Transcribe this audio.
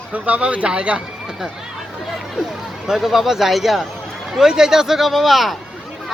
বাবা জায়গা, হয়তো বাবা জায়গা কই যাইতাছো গো বাবা?